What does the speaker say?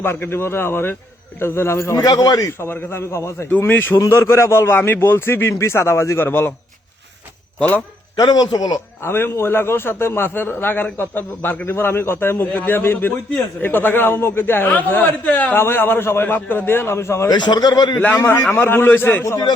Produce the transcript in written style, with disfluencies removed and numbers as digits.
Marketing আমার এটার জন্য আমি তুমি কাকু বাড়ি? সবার কাছে আমি ক্ষমা চাই। তুমি সুন্দর করে বলবো, আমি বলছি বিএনপি চাঁদাবাজি করে, বলো বলো। কেন বলছো বলো? আমি মহিলাদের সাথে মাছের রাগার কথা মার্কেটিং আমি কথায় মুখে দিয়ে বিএনপির এই কথাকে আমার মুখে দিয়ে আয় বলছে, হ্যাঁ। তা আমি আবার সবাই মাফ করে দিয়ে আমি সবাই এই সরকার বাড়ি বলে আমার ভুল হয়েছে। প্রতিটা।